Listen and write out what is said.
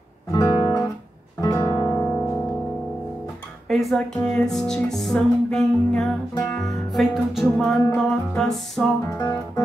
Eis aqui este sambinha, feito de uma nota só.